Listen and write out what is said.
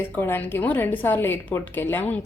చేసుకోవడానికి ఏమో 2 సార్లు ఎయిర్పోర్ట్కి వెళ్ళాము.